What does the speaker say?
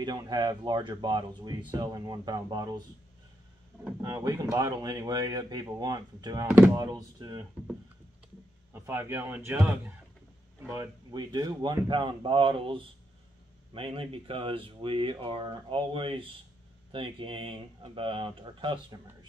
We don't have larger bottles. We sell in 1 pound bottles. We can bottle any way that people want, from 2 ounce bottles to a 5-gallon jug. But we do 1 pound bottles mainly because we are always thinking about our customers.